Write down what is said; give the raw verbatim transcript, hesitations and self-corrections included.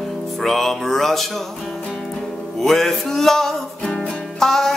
From Russia with love. I.